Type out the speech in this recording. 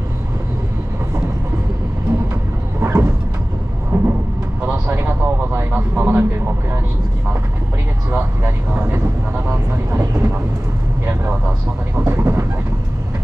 ご乗車ありがとうございます。まもなく小倉に着きます。降り口は左側です。7番乗り場に着きます。開くドアと足元にご注意ください。